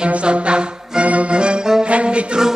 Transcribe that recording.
תותח. הם ויתרו.